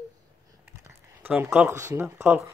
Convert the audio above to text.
Tamam, kalk üstünden kalk.